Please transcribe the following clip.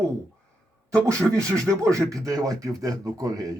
Тому що він же ж не може підривати Південну Корею.